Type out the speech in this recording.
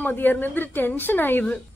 മതിയായിരുന്നു. എന്തൊരു ടെൻഷനായത്.